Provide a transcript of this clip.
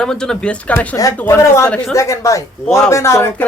আমার জন্য best collection কিন্তু one piece collection. দেখেন ভাই, পরবেন আর।